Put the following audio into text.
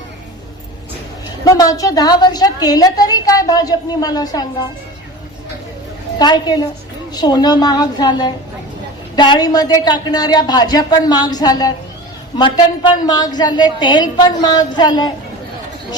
मग मागच्या 10 वर्षात केलं तरी काय भाजपनी, मला सांगा. काय केलं? सोनं महाग झालंय, डाळीमध्ये टाकणाऱ्या भाज्या पण महाग झाल्यात, मटण पण महाग झालंय, तेल पण महाग झालंय.